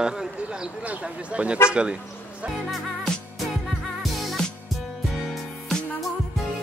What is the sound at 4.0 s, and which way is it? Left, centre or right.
Music, centre.